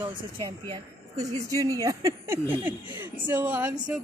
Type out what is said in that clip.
Also champion because he's junior. So I'm so